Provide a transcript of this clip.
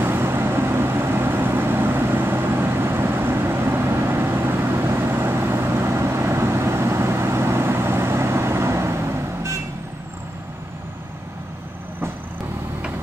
(no speech)